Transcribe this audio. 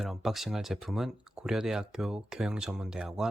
언박싱할 제품은 고려대학교 경영전문대학원.